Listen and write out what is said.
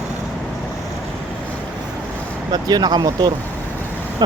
Ba't yun nakamotor?